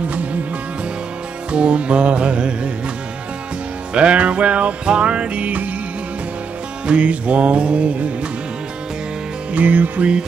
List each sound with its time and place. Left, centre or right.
1.5 s music: right
3.9 s music: right
6.9 s music: right
9.5 s music: right